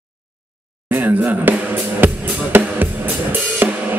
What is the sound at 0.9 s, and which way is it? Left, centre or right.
Speech, right.